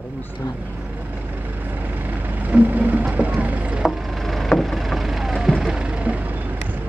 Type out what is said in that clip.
Myslím.